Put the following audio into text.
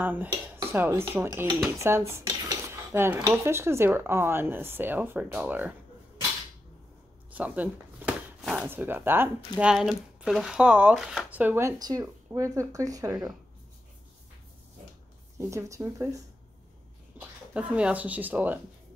So this is only 88 cents. Then goldfish, because they were on sale for $1 something. So we got that. Then for the haul, so I went to, where'd the cookie cutter go? Can you give it to me, please? That's something else, and she stole it.